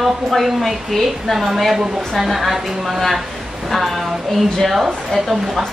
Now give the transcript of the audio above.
Po kayong may cake na mamaya bubuksan ng ating mga angels. Ito bukas.